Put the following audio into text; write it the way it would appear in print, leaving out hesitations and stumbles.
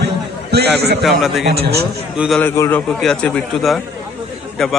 টাইব্রেকারটা আমরা দেখে নেবো। দুই দলের গোলরক্ষক কি আছে বিট্টুদা, এটা।